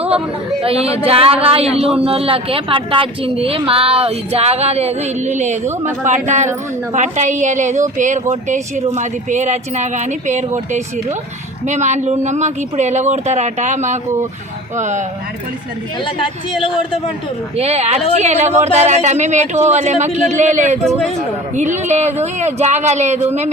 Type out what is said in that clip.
ఈ జాగా ఇల్లు ఉన్నోళ్ళకే పట్టా వచ్చింది. మా ఈ జాగా లేదు, ఇల్లు లేదు, మాకు పట్టా ఇయ్యలేదు. పేరు కొట్టేసిర్రు. మాది పేరు వచ్చినా కానీ పేరు కొట్టేసిర్రు. మేము అందులో ఉన్నాం. మాకు ఇప్పుడు ఎలగొడతారట మాకు. ఏ వచ్చి ఎలగొడతారట. మేము ఎటు పోవాలి? మాకు ఇల్లే లేదు, ఇల్లు లేదు, జాగా లేదు. మేము.